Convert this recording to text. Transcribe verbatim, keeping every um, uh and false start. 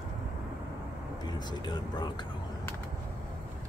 Beautifully done Bronco.